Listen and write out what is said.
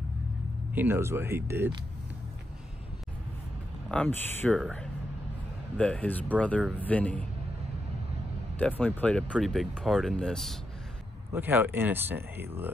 He knows what he did. I'm sure that his brother Vinny definitely played a pretty big part in this. Look how innocent he looks.